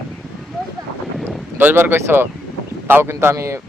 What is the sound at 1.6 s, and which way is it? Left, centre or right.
A man's voice, right.